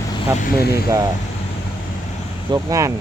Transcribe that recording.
ครับ มื้อนี้ก็จบงาน